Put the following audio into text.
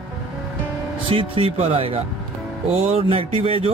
C3 पर आएगा और नेगेटिव है जो।